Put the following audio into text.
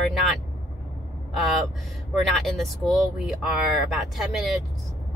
We're not in the school. We are about 10 minutes